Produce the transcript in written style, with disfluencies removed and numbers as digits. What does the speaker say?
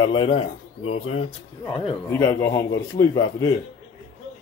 Lay down. You know what I'm saying? Oh, hell no. You gotta go home and go to sleep after this.